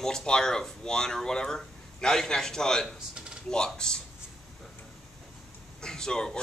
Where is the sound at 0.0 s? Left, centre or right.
Centre.